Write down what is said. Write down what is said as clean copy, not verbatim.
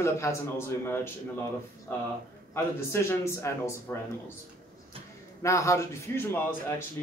Similar pattern also emerge in a lot of other decisions and also for animals. Now, how do diffusion models actually